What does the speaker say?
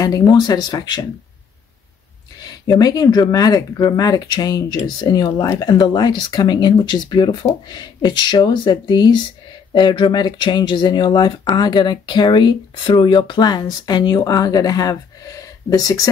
More satisfaction. You're making dramatic, dramatic changes in your life, and the light is coming in, which is beautiful. It shows that these dramatic changes in your life are going to carry through your plans, and you are going to have the success.